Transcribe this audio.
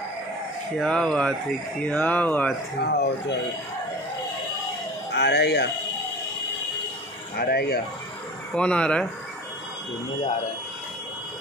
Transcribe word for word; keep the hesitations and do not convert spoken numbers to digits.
क्या बात है, क्या बात है। आओ चल, आ रहा है क्या? आ रहा है क्या? कौन आ रहा है? घूमने जा रहा है।